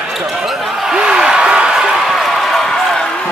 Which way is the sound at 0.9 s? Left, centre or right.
Centre.